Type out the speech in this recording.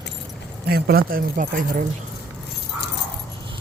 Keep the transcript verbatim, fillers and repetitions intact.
Ngayon pa lang tayo magpapa-enroll.